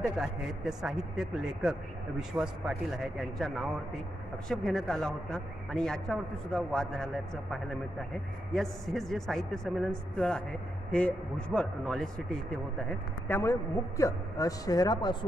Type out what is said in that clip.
आहेत ते साहित्यिक लेखक विश्वास पाटील आहेत, यांच्या नावावरती आक्षेप घेण्यात आला होता आणि याच्यावरती सुद्धा वाद झाल्याचं पाहायला मिळत आहे. हे जे साहित्य संमेलन स्थळ आहे हे भुजबळ नॉलेज सिटी इथे होत आहे, त्यामुळे मुख्य शहरापासून.